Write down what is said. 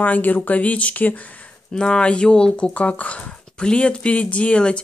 Рукавички на елку, как плед переделать.